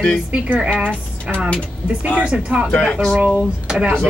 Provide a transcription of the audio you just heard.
The speaker asked, the speakers have talked about the role about.